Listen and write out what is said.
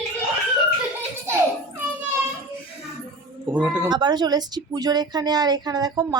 আবারও চলে এসেছি পুজোর এখানে। আর এখানে দেখো।